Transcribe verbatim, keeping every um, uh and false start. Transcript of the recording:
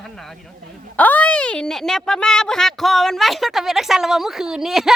โอ้ยแนแนบประมาบ่หักคอมันไว้มันก็เป็นลักษณะว่าเมื่อคืนนี้